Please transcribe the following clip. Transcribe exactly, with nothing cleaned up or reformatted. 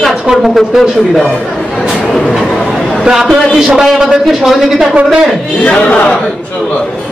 কাজকর্ম করতেও সুবিধা হবে। তো আপনারা কি সবাই আমাদেরকে সহযোগিতা করবেন?